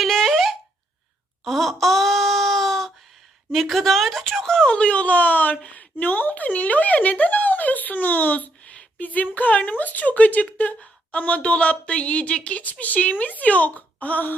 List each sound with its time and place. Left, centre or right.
0.0 s a sound: centre
3.5 s a woman's voice: centre
4.7 s a woman's voice: left
8.6 s a woman's voice: left